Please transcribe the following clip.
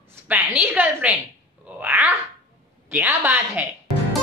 Spanish girlfriend, वाह क्या बात है।